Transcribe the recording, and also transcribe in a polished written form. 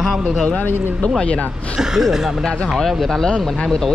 Không, thường thường đó đúng là gì nè, ví dụ là mình ra xã hội người ta lớn hơn mình 20 tuổi.